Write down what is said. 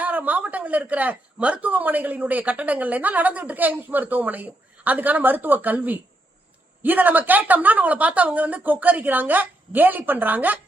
மாவட்டங்கள்ல இருக்கிற மருத்துவமனைகளினுடைய கட்டடங்கள்ல தான் நடந்துட்டு இருக்க எய்ம்ஸ் மருத்துவமனையும் அதுக்கான மருத்துவ கல்வி. இதை நம்ம கேட்டோம்னா நம்மளை பார்த்து அவங்க வந்து கொக்கரிக்கிறாங்க, கேலி பண்றாங்க.